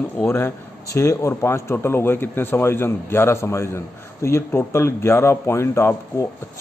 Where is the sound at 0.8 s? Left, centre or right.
Left.